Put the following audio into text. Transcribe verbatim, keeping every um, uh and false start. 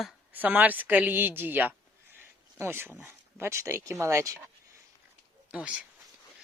Самарська Лідія. Ось вона. Бачите, які малечі. Ось.